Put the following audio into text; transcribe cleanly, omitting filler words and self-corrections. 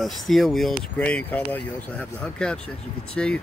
Steel wheels, gray in color. You also have the hubcaps, as you can see.